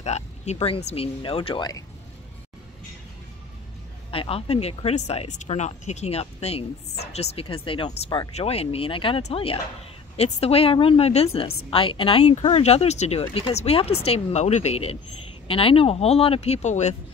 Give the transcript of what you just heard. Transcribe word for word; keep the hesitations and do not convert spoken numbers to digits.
That. He brings me no joy. I often get criticized for not picking up things just because they don't spark joy in me. And I gotta tell ya, it's the way I run my business. I and I encourage others to do it because we have to stay motivated. And I know a whole lot of people with